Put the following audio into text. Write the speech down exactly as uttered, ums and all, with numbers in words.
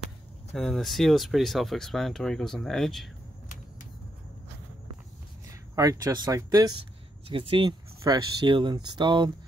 And then the seal is pretty self-explanatory, it goes on the edge. Alright, just like this. As you can see, fresh seal installed.